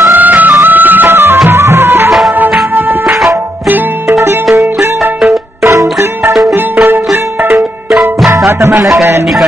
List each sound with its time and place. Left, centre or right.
0.0 s music: right
2.3 s music: right
4.1 s music: right
6.5 s music: right
8.5 s music: right